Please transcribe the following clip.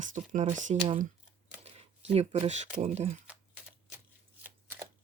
Наступ на росіян. Які є перешкоди?